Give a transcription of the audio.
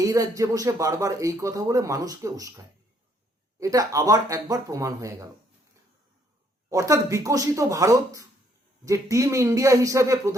এই রাজ্যে বসে বারবার এই কথা বলে মানুষকে উস্কায়। এটা আবার একবার প্রমাণ হয়ে গেল। অর্থাৎ বিকশিত ভারত যে টিম ইন্ডিয়া হিসাবে।